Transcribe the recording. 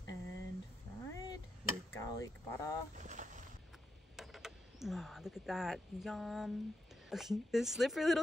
And fried with garlic butter. Oh, look at that. Yum. The slippery little